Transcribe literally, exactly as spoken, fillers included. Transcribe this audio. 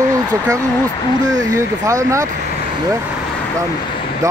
Zur Currywurstbude hier gefallen hat, ne, dann